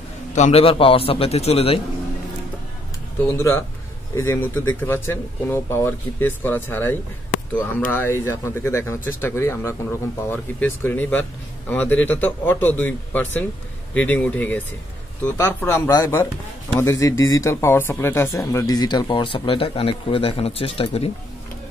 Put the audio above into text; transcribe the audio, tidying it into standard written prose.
তো আমরা এবার পাওয়ার সাপ্লাইতে চলে যাই। তো বন্ধুরা, এই যে মুহূর্তে দেখতে পাচ্ছেন কোনো পাওয়ার কি প্রেস করা ছাড়াই, তো আমরা এই যে আপনাদেরকে দেখানোর চেষ্টা করি, আমরা কোনো রকম পাওয়ার কি প্রেস করিনি, বাট আমাদের এটা তো অটো 2% রিডিং উঠে গেছে। তো তারপর আমরা এবার আমাদের যে ডিজিটাল পাওয়ার সাপ্লাইটা আছে, আমরা ডিজিটাল পাওয়ার সাপ্লাইটা কানেক্ট করে দেখানোর চেষ্টা করি।